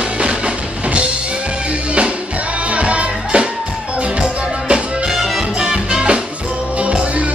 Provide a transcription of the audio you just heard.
You got.